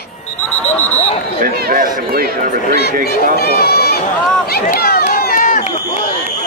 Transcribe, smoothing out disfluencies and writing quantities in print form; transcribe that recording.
Vince's pass complete to number 3, Jake Stoffel.